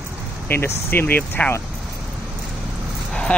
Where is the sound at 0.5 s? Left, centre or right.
Left.